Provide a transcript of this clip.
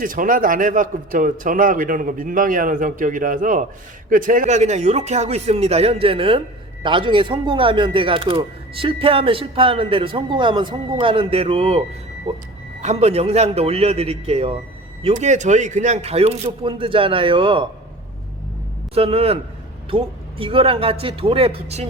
전화도 안 해봤고 저 전화하고 이러는 거 민망해하는 성격이라서 제가 그냥 요렇게 하고 있습니다. 현재는. 나중에 성공하면 제가 또 실패하면 실패하는 대로 성공하면 성공하는 대로 한번 영상도 올려드릴게요. 요게 저희 그냥 다용도 본드잖아요. 저는 이거랑 같이 돌에 붙임.